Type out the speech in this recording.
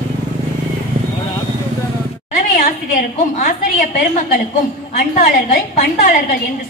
தலைமை ஆசிரியருக்கும் ஆசிரிய பெருமக்களுக்கும் அன்பாளர்கள் பண்பாளர்கள் என்று.